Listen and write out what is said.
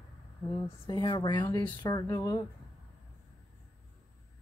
We'll see how round he's starting to look.